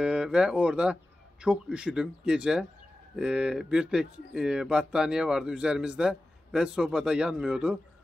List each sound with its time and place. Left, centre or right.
0.0 s speech: centre